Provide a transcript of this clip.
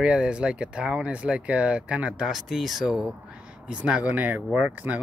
Area that's like a town, it's like kind of dusty, so it's not gonna work. It's not.